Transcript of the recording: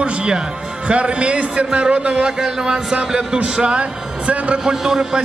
Хормейстер народного вокального ансамбля «Душа» Центра культуры.